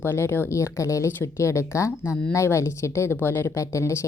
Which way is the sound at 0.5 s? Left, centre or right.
Left.